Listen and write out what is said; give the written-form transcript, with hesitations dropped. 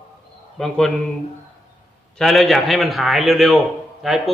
บางคน ใช้แล้วอยากให้มันหายเร็วๆใช้ปุ๊บ